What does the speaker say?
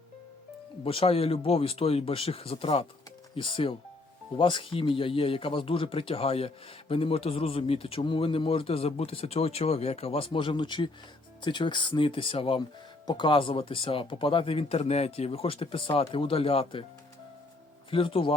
Большая любов і стоїть больших затрат і сил. У вас хімія є, яка вас дуже притягає. Ви не можете зрозуміти, чому ви не можете забутися цього чоловіка. У вас може вночі цей чоловік снитися вам, показуватися, попадати в інтернеті, ви хочете писати, удаляти, фліртувати.